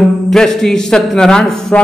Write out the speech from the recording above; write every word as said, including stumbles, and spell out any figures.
Trustee Satyanarayan Swami.